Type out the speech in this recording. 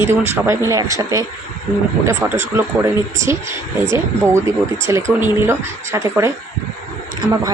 এই দেখুন সবাই মিলে একসাথে উঠে ফটোসগুলো করে নিচ্ছি। এই যে বৌদি বৌদির ছেলেকেও নিয়ে নিল সাথে করে। আমার ভাই।